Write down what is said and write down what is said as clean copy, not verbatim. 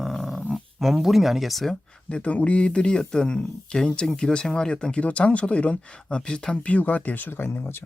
몸부림이 아니겠어요? 근데 어떤 우리들이 어떤 개인적인 기도 생활의 어떤 기도 장소도 이런 비슷한 비유가 될 수가 있는 거죠.